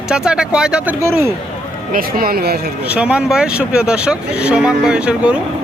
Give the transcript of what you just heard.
চাচা, এটা কয় দাঁতের গরু? সমান বয়সের গরু। সমান বয়স। সুপ্রিয় দর্শক, সমান বয়সের গরু।